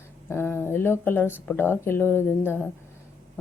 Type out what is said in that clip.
Yellow colour ಸ್ವಲ್ಪ dark yellow ಇರೋದ್ರಿಂದ.